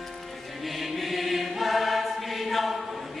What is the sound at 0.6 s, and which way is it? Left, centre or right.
Choir, centre.